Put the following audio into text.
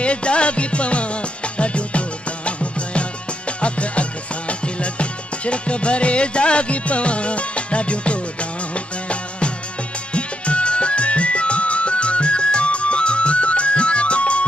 جاڳي پوان، ڏاڍيون ٿو دانهون ڪيان. اک اک سان چلڪ ڇرڪ ڀري جاڳي پوان، ڏاڍيون ٿو دانهون ڪيان.